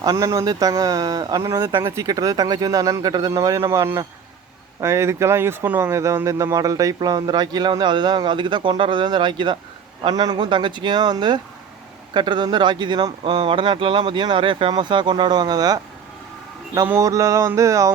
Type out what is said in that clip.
அண்ணன் வந்து தங்கச்சி கட்டுறது, தங்கச்சி வந்து அண்ணன் கட்டுறது, இந்த மாதிரி நம்ம அண்ணன் இதுக்கெல்லாம் யூஸ் பண்ணுவாங்க. இதை வந்து இந்த மாடல் டைப்லாம் வந்து ராக்கிலாம் வந்து அதுதான், அதுக்கு தான் கொண்டாடுறது வந்து ராக்கி தான். அண்ணனுக்கும் தங்கச்சிக்கும் வந்து கட்டுறது வந்து ராக்கி தினம். வடநாட்டிலலாம் பார்த்திங்கன்னா நிறைய ஃபேமஸாக கொண்டாடுவாங்க அதை. நம்ம ஊர்லலாம் வந்து.